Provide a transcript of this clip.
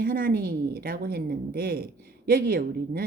하나니라고 했는데 여기에 우리는